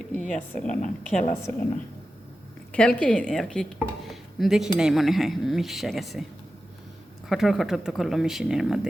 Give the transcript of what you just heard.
ই আসছিল না, খেয়াল আসছিল না, খেয়াল কি আর কি দেখি নাই মনে হয়, মিশে গেছে। খটর খটর তো করলো মেশিনের মধ্যে।